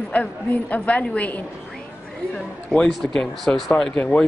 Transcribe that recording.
Been evaluating. What is the game? So start again. What